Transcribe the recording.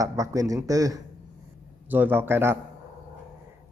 Và quyền riêng tư, rồi vào cài đặt.